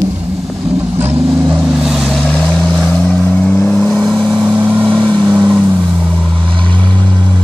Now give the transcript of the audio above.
(no speech)